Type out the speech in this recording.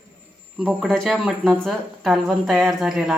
बोकडाच्या मटणाचं कालवण तयार झालेलं.